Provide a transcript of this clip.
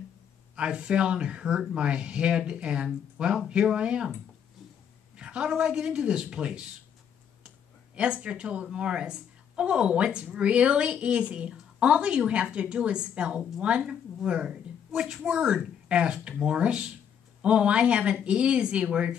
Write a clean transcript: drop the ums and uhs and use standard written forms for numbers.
I fell and hurt my head and, well, here I am. How do I get into this place? Esther told Morris, "Oh, it's really easy. All you have to do is spell one word." Which word? Asked Morris. Oh, I have an easy word.